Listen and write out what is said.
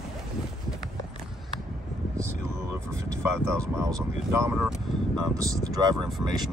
See a little over 55,000 miles on the odometer. This is the driver information.